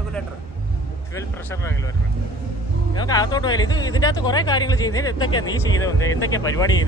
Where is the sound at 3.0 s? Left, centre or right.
Centre.